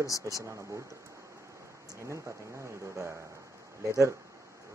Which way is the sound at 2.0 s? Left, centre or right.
Right.